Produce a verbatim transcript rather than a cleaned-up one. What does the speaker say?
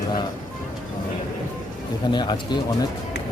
আমরা আহ, এখানে আজকে অনেক।